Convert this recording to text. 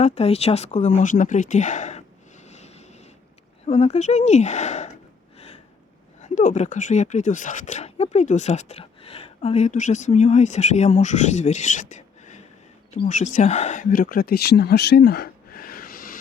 Дата і час, коли можна прийти. Вона каже: "Ні. Добре, — кажу, — я прийду завтра. Я прийду завтра. Але я дуже сумніваюся, що я можу щось вирішити. Тому що ця бюрократична машина.